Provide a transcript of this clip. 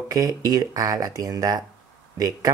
Que ir a la tienda de